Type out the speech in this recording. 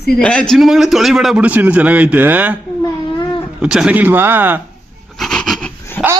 ಏ ಚಿನ್ನ ಮಗಳೇ, ತೊಳಿಬೇಡ ಬಿಡು ಚಿನ್ನು, ಚೆನ್ನಾಗೈತೆ. ಚೆನ್ನಾಗಿಲ್ವಾ?